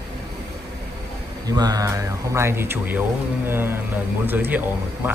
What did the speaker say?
Nhưng mà hôm nay thì chủ yếu là muốn giới thiệu với các bạn.